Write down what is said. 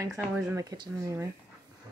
'Cause I'm always in the kitchen anyway.